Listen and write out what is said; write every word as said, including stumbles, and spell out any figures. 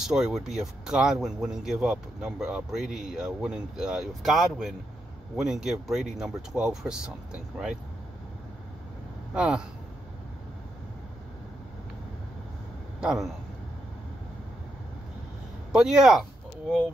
Story would be if Godwin wouldn't give up number uh, Brady uh, wouldn't uh, if Godwin wouldn't give Brady number twelve or something, right? Ah, uh, I don't know. But yeah, we'll.